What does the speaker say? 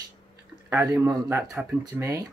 I didn't want that to happen to me.